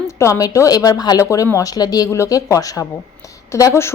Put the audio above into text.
Tomato. এবার ভালো করে মশলা দিয়ে এগুলোকে কষাবো। তো দেখো।